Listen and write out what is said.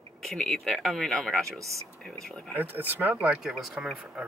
can eat there. I mean, oh my gosh, it was really bad. It smelled like it was coming from,